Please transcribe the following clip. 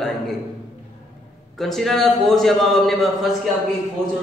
आएंगे। Consider the force, जब आप अपने फर्स्ट की आपकी फोर्स।